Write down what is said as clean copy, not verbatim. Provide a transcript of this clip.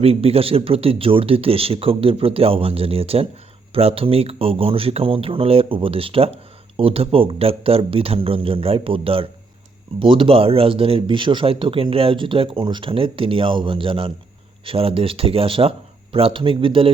বিকাশের প্রতি জোর দিতে শিক্ষকদের প্রতি আহ্বান জানিয়েছেন প্রাথমিক ও গণশিক্ষা মন্ত্রণালয়ের উপদেষ্টা অধ্যাপক ডাক্তার বিধানরঞ্জন রায় পোদ্দার। বুধবার রাজধানীর বিশ্ব সাহিত্য কেন্দ্রে আয়োজিত এক অনুষ্ঠানে তিনি আহ্বান জানান। সারা দেশ থেকে আসা প্রাথমিক বিদ্যালয়ের।